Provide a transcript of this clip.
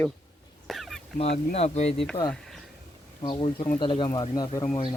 Magna, pwede pa. Mga culture mo talaga Magna, pero Moina.